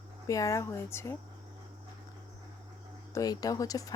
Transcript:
পেয়ারা হয়েছে। তো এটাও হচ্ছে।